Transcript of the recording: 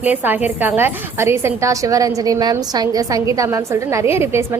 Replace ஆகியிருக்காங்க. ரீசெண்டாக Sivaranjani ma'am, Sangeetha ma'am சொல்லிட்டு நிறைய ரீப்ளேஸ்மெண்ட்.